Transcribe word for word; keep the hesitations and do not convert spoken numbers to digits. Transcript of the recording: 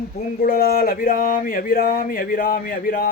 பூங்குழலால் Abirami Abirami Abirami Abirami.